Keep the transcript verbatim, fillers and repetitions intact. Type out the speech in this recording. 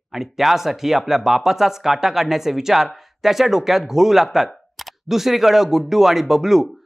आणि त्यासाठी आपल्या बापाचाच काटा काढण्याचे विचार त्याच्या डोक्यात घोळू लागतात. दुसरीकडं गुड्डू आणि बबलू.